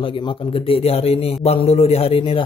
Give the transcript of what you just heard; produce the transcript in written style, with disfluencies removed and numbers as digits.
Lagi makan gede di hari ini. Bang dulu di hari ini dah.